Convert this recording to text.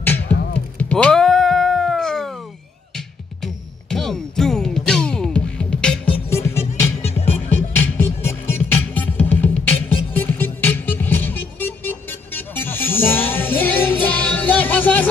오! 둥둥. 나는 달려.